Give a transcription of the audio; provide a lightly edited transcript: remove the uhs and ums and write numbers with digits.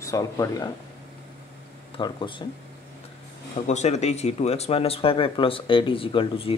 Solve କରିବା third question. Third question ଦେଇଛି 2x minus 5y plus 8 is equal to 0।